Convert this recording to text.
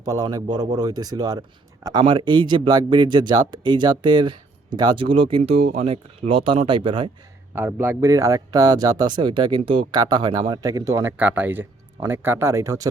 পালা অনেক বড় বড় হইতেছিল। আর আমার এই যে ব্ল্যাকবেরির যে জাত, এই জাতের গাছগুলো কিন্তু অনেক লতানো টাইপের হয়। আর ব্ল্যাকবেরির আরেকটা জাত আছে, ওইটা কিন্তু কাটা হয় না। আমারটা কিন্তু অনেক কাটা, এই যে অনেক কাটা। আর এটা হচ্ছে